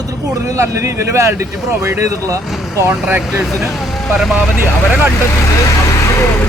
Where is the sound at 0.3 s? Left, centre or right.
Right.